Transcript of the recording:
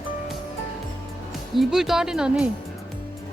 이불도 할인하네.